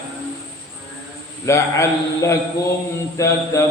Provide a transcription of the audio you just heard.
La'allakum.